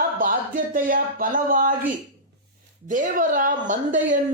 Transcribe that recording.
ಬಾಧ್ಯತೆಯ ಫಲವಾಗಿ ದೇವರ ಮಂದೆಯನ್ನು.